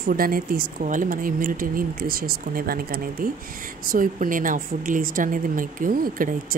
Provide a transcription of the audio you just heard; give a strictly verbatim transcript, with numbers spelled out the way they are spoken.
Food అనేది తీసుకోవాలి మన ఇమ్యూనిటీని ఇంక్రీజ్ చేసుకునే దానికి అనేది. సో ఇప్పుడు నేను ఆ ఫుడ్ లిస్ట్ అనేది మీకు ఇక్కడ ఇచ్చాను.